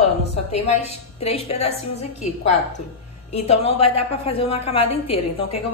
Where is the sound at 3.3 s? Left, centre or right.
Centre.